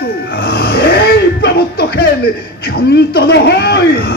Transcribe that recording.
এই প্ৰভুত্ব খেল ক্ষান্ত নহয়।